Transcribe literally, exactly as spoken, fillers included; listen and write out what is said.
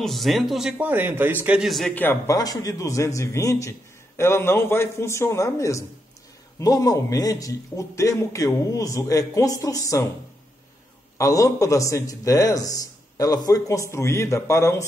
duzentos e quarenta. Isso quer dizer que abaixo de duzentos e vinte ela não vai funcionar mesmo. Normalmente, o termo que eu uso é construção. A lâmpada cento e dez, ela foi construída para um